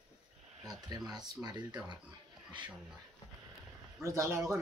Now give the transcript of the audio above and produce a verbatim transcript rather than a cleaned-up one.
রাত্রে মাছ মারিলতে পারবো ইনশাল্লাহ। আমরা জাল আর।